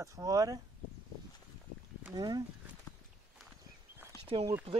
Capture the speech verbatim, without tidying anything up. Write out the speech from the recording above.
De fora. Hum? Isto é um update.